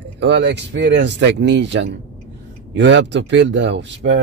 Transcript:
Well-experienced technician, you have to feel the spare.